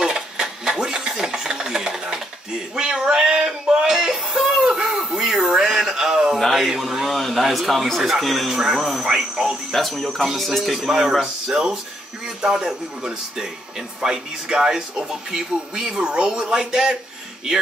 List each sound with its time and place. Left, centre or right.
0.0 s a sound: centre
2.7 s male singing: centre
3.2 s a sound: centre
4.6 s chicken: centre
5.5 s a sound: centre
6.3 s a man's voice: centre
8.5 s speech: centre
9.7 s speech: centre
16.0 s speech: right
16.3 s speech: centre